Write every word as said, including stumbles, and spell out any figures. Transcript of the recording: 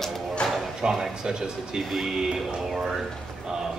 Or electronics such as the T V or um,